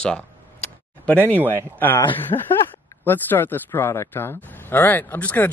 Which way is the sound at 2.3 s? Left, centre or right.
Left.